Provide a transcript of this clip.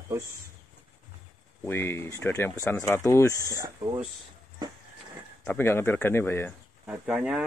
Wih, sudah ada yang pesan 100. 100. Tapi nggak ngerti harganya, Pak ya. Harganya.